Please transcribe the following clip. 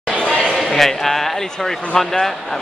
Okay, Ellie Torrey from Honda.